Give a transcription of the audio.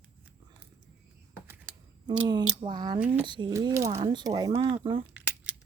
นี่หวานสีหวานสวยมากเนาะ